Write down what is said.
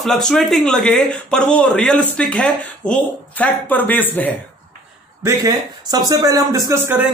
Fluctuating लगे पर वो रियलिस्टिक है, वो फैक्ट पर बेस्ड है। देखें, सबसे पहले हम डिस्कस करेंगे।